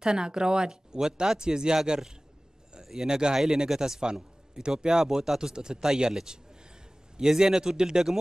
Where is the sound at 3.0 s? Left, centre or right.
Centre.